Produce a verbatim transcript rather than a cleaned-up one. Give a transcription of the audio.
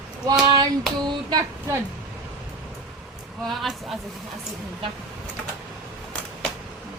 One to talk, चल. वा, असं असं असं घेऊन टाक.